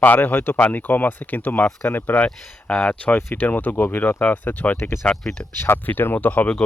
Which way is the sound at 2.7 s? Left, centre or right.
Left.